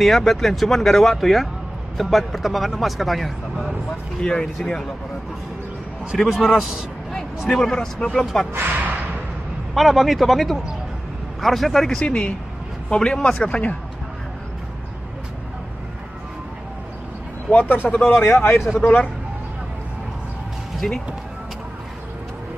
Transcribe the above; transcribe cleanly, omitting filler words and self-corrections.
Ya, Badlands, cuman gak ada waktu ya. Tempat pertambangan emas katanya. Iya, ini sini ya. 1994. Mana bang itu? Bang itu harusnya tadi ke sini. Mau beli emas katanya. Water $1 ya, air $1. Di sini.